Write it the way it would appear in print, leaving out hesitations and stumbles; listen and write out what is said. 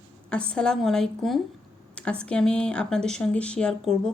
আসসালামু আলাইকুম। আজকে আমি আপনাদের সঙ্গে শেয়ার করব।